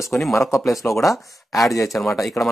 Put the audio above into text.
చేసుకుని మరొక ప్లేస్ లో కూడా యాడ్ చేయొచ్చు అనమాట. ఇక్కడ.